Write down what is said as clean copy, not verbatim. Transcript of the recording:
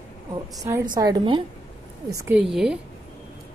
और side side में इसके ये।